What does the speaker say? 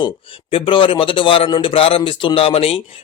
ఫిబ్రవరి మొదటి వారం నుండి ప్రారంభిస్తున్నామని.